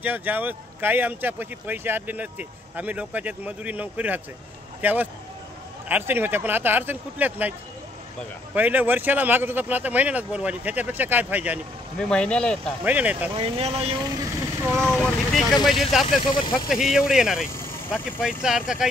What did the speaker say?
ज्यावेळेस काही आमच्यापाशी पैसे आले नसते, आम्ही लोकांच्यात मजुरी नोकरी राहायचं, त्यावेळेस अडचणी होत्या, पण आता अडचण कुठल्याच नाहीत. बघा. पहिले वर्षाला मागत होता, पण आता महिन्यालाच बोलवायचे, त्याच्यापेक्षा काय पाहिजे? आणि तुम्ही महिन्याला येता? महिन्याला येतात. महिन्याला येऊन बी 16 वर्ष. किती कमाई दिली तर आपल्यासोबत फक्त ही एवढे येणार आहे, बाकी पैसा अडका काही.